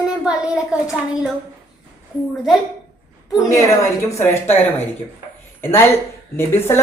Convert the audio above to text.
പള്ളിയിലൊക്കെ വെച്ചാണെങ്കിലോ കൂടുതൽ പുണ്യകരമായിരിക്കും, ശ്രേഷ്ഠകരമായിരിക്കും. എന്നാൽ നബി.